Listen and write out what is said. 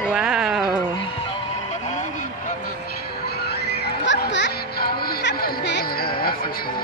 Wow. Papa. Papa.